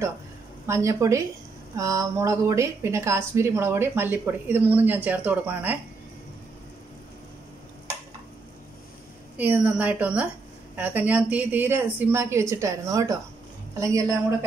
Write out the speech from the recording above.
കേട്ടോ. മഞ്ഞൾപ്പൊടി, മുളക് പൊടി, പിന്നെ കാശ്മീരി മുളക് പൊടി, മല്ലിപ്പൊടി, ഇത് മൂന്നും ഞാൻ ചേർത്ത് കൊടുക്കുകയാണേ. ഇത് നന്നായിട്ടൊന്ന് ഇളക്കാം. ഞാൻ തീ തീരെ സിമ്മാക്കി വെച്ചിട്ടായിരുന്നു കേട്ടോ, അല്ലെങ്കിൽ എല്ലാം കൂടെ.